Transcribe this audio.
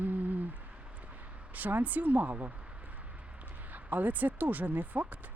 Шансів мало. Але це теж не факт.